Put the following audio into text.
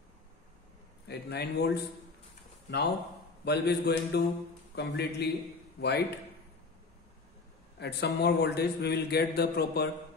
At 9 volts. Now bulb is going to completely white. At some more voltage we will get the proper